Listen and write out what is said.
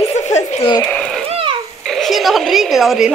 Feste. Hier noch ein Riegel, Aurel.